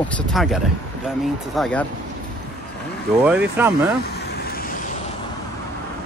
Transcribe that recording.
Också taggade. Vem är inte taggad? Då är vi framme.